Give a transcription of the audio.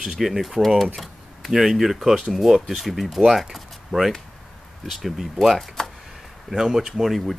Getting it chromed. You know, you can get a custom look. This can be black, right? This can be black. And how much money would